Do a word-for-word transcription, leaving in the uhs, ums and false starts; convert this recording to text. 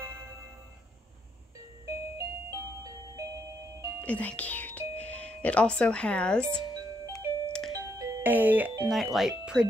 Isn't that cute? It also has a nightlight